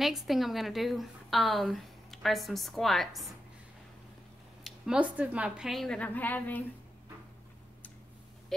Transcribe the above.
Next thing I'm gonna do are some squats. Most of my pain that I'm having